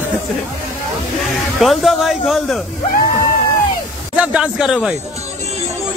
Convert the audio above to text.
खोल दो भाई, खोल दो। सब डांस कर रहे हो भाई।